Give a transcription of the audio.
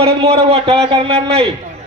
परत मोर घोटाळा करणार नाही.